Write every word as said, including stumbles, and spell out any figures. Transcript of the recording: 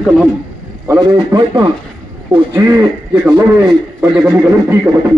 Kalam ala do pai pa o ji ye ka lawe ba ye ka lu ka lenti ka.